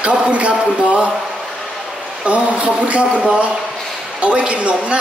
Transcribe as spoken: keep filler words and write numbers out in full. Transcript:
ขอบคุณครับคุณพ่อ อ๋อขอบคุณครับคุณพ่อ เอาไว้กินหนมนะ